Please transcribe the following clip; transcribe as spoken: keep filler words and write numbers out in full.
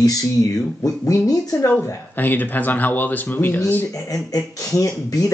C U? We, we need to know that. I think it depends on how well this movie does. We need, and it can't be